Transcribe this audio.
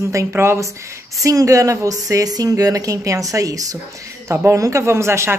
Não tem provas. Se engana você, se engana quem pensa isso, tá bom? Nunca vamos achar.